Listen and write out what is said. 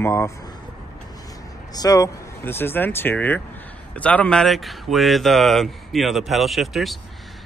Off. So this is the interior. It's automatic with you know, the pedal shifters.